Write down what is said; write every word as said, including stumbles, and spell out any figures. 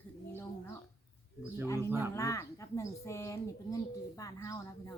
ขึ้นมีลงเนาะ บ่ นี่อันนี้หนึ่งล้านกับหนึ่งแสนนี่เป็นเงินกีบบ้านเฮานะพี่น้อง.